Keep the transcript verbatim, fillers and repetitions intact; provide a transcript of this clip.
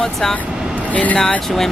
In uh, Chiwembe.